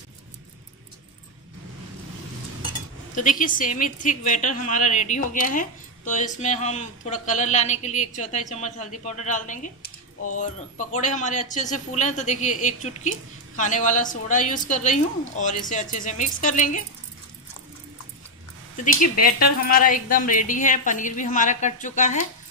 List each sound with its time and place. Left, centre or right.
3.2 s a woman's voice: left
19.2 s a woman's voice: left